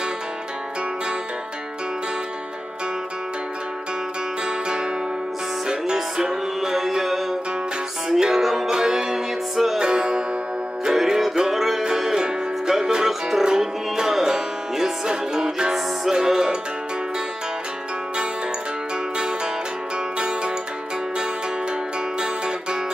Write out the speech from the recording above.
Занесенная снегом больница, коридоры, в которых трудно не заблудиться.